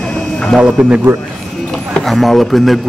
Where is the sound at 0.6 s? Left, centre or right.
Centre.